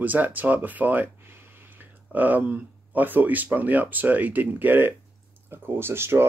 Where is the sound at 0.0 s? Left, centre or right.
Right.